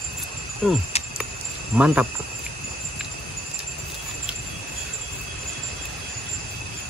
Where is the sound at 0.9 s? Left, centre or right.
Centre.